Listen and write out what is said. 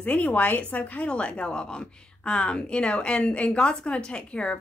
Anyway, it's okay to let go of them. You know, and God's going to take care of